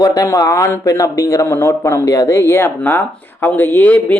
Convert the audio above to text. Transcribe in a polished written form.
Time ஆண் பெண் அப்படிங்கிற நம்ம நோட் பண்ண முடியாது. ஏன் அப்படின்னா அவங்க ஏ பி.